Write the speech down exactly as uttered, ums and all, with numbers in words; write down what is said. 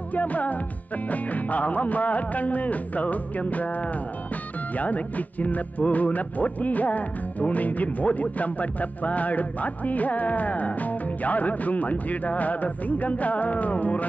சௌக்கியமா? ஆமாம்மா கண்ணு சௌக்கியம்தான். யானைக்கு சின்ன பூனை போட்டியா, துணிஞ்சு மோதி தம்பட்ட பாடு பாத்தியா? யாருக்கும் அஞ்சிடாத சிங்கம்தான்.